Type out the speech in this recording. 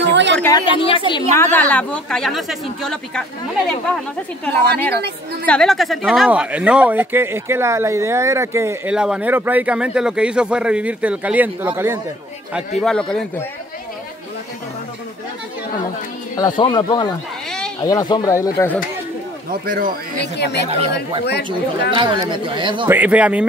Porque ya tenía quemada la boca, ya no se sintió lo picante. No me den paja, no se sintió el habanero. ¿Sabes lo que sentía el agua? No, es que la idea era que el habanero prácticamente lo que hizo fue revivirte el caliente, lo caliente, activar lo caliente. Vamos, a la sombra, póngala. Allá en la sombra, ahí lo trae. No, pero me quemé todo el cuerpo. Le metió eso. A mí me